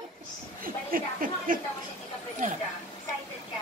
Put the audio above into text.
Balita ko makikita mo si Tita Felisa. Excited ka?